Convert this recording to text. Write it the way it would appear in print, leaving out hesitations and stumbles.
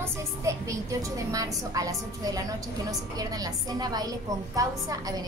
Este 28 de marzo a las 8 de la noche, que no se pierdan la cena baile con causa a